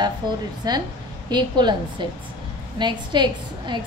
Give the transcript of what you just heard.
Therefore, it's an equivalent sets. Next, x.